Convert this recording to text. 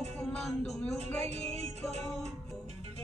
Fumándome un gallito.